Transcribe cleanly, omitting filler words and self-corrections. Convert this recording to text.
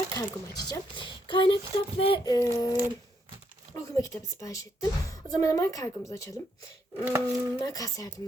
Kargomu açacağım. Kaynak kitap ve okuma kitabı sipariş ettim. O zaman hemen kargomuzu açalım. Makas yardım.